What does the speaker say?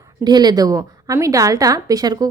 ঢেলে দেবো। আমি ডালটা প্রেশার